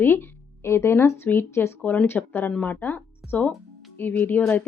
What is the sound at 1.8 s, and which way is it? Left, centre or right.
A woman's voice, left.